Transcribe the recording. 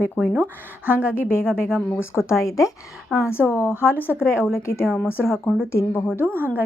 ಇನ್ನು, ಹಾಗಾಗಿ ಬೇಗ ಬೇಗ ಮುಗಿಸ್ಕೊತಾ ಇದ್ದೆ. ಸೊ ಹಾಲು ಸಕ್ಕರೆ ಅವಲಕ್ಕಿ ಮೊಸರು ಹಾಕ್ಕೊಂಡು ತಿನ್ನಬಹುದು. ಹಾಗಾಗಿ.